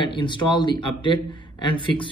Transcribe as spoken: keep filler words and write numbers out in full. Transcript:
And install the update and fix.